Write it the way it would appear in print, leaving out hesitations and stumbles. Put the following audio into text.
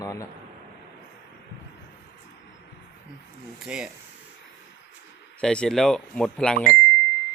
นอนแล้ว โอเค ใส่เสร็จแล้วหมดพลังครับ